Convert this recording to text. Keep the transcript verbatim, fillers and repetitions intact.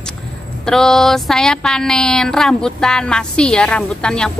Terus saya panen rambutan masih ya, rambutan yang